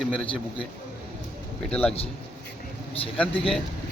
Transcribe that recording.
মেরেছে, বুকে পেটে লাগছে। সেখান থেকে।